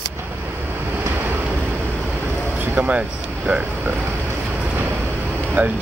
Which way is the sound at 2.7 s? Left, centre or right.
Right.